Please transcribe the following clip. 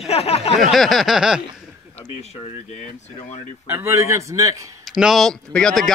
That'd be a shorter game, so you don't want to do free. Everybody against Nick. No, we got the guy.